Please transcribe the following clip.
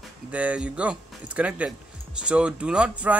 There you go, it's connected. So do not try